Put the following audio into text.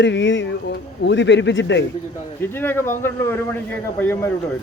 ഊതി പെരുപ്പിച്ചിട്ടേ. കിറ്റിനൊക്കെ 12 1 മണിക്കൊക്കെ പയ്യന്മാരിവിടെ വരും.